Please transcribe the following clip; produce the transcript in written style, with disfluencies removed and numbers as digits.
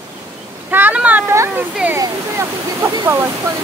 Tanımadın bizi. Bala.